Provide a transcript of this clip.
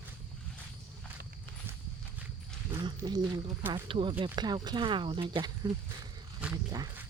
แม่เนียงก็พาทัวร์แบบคร่าวๆ นะจ๊ะ จ้ะ